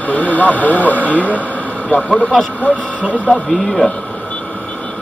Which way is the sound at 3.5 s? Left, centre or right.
Centre.